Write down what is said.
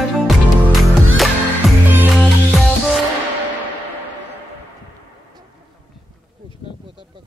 Pô, os caras botaram pra